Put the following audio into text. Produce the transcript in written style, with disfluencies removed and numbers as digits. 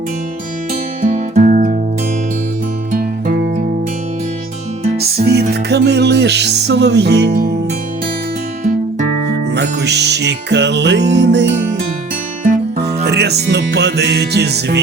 Свідками лиш солов'ї на кущі калини рясно падають із.